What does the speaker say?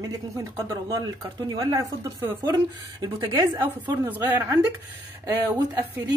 لك ممكن لا قدر الله الكرتون يولع. يفضل في فرن البوتاجاز أو في فرن صغير عندك، وتقفليه.